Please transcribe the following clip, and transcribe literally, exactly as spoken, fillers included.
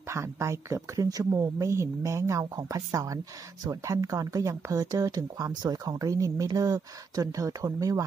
ผ่านไปเกือบครึ่งชั่วโมงไม่เห็นแม้เงาของภัสสรส่วนท่านกรก็ยังเพ้อเจ้อถึงความสวยของรินินไม่เลิกจนเธอทนไม่ไหว